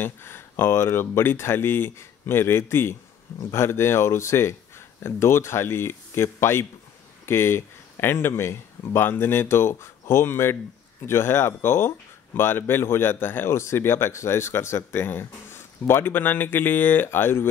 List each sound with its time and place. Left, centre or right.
0.0 s speech: left